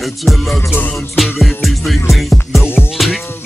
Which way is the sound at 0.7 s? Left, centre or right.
Left.